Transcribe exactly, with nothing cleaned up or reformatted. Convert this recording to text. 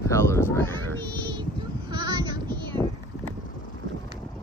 Propellers right here.